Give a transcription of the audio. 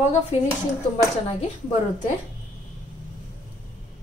ಆವಾಗ ಫಿನಿಶಿಂಗ್ ತುಂಬ ಚೆನ್ನಾಗಿ ಬರುತ್ತೆ.